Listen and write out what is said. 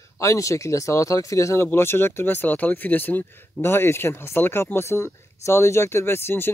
Aynı şekilde salatalık fidesine de bulaşacaktır ve salatalık fidesinin daha erken hastalık kapmasını sağlayacaktır ve sizin için